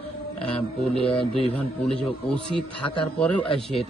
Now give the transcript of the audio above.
দুই van police এবং OC থাকার পরেও এসে।